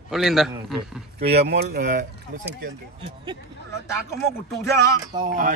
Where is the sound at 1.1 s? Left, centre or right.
Right.